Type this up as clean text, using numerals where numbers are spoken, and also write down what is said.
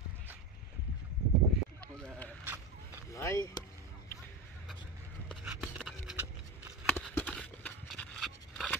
Nei.